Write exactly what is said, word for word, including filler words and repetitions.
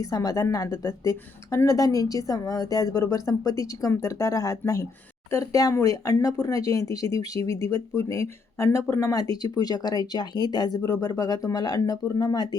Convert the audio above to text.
समाधान नांदत असते. अन्नधान्यांची सम त्याचबरोबर संपत्तीची कमतरता राहत नाही. तर त्यामुळे अन्नपूर्णा जयंतीच्या दिवशी विधिवत पुणे अन्नपूर्णा मातेची पूजा करायची आहे. त्याचबरोबर बघा, तुम्हाला अन्नपूर्णा माते.